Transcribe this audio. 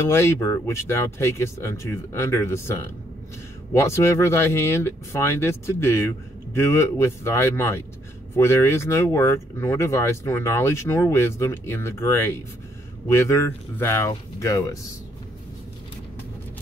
Labor which thou takest unto under the sun. Whatsoever thy hand findeth to do, do it with thy might. For there is no work, nor device, nor knowledge, nor wisdom in the grave, whither thou goest.